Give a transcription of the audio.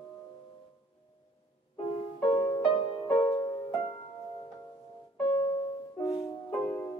(no speech)